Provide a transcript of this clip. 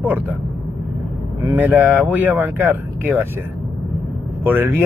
Importa. Me la voy a bancar. ¿Qué va a ser? Por el bien.